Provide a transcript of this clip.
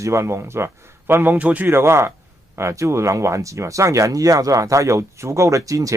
级分封是吧？分封出去的话，啊，就能完结嘛，像人一样是吧？他有足够的金钱。